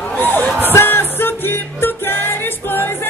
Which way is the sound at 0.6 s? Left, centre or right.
Left.